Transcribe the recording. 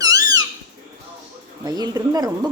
மயில் இருந்தால் ரொம்ப.